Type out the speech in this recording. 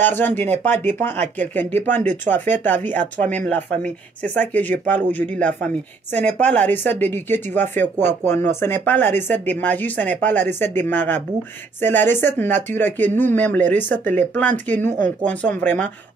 L'argent de ne pas dépendre à quelqu'un, dépend de toi. Fais ta vie à toi-même, la famille. C'est ça que je parle aujourd'hui, la famille. Ce n'est pas la recette de dire que tu vas faire quoi, quoi, non. Ce n'est pas la recette de magie, ce n'est pas la recette de marabout. C'est la recette naturelle que nous-mêmes, les recettes, les plantes que nous, on consomme vraiment.